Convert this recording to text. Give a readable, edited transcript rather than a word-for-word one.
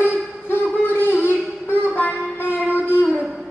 കുറിയിട്ടു കണ്ണെഴുതി.